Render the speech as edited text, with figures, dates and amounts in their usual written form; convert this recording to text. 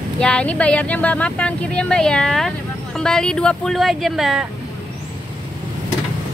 Ya, ini bayarnya Mbak, maaf tangan kiri ya Mbak ya. Kembali 20 aja Mbak.